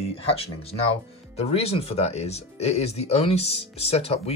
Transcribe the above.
Hatchlings. Now, the reason for that is it is the only setup we